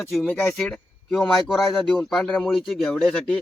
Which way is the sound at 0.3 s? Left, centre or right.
Left.